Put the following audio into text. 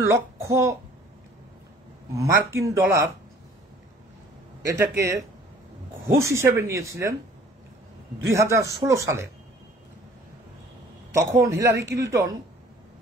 লক্ষ মার্কিন ডলার এটাকে ঘুষ হিসেবে নিয়েছিলেন 2016 সালে। তখন হিলারি ক্লিন্টন।